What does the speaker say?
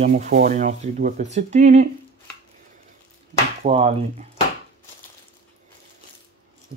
Tiriamo fuori i nostri due pezzettini, i quali.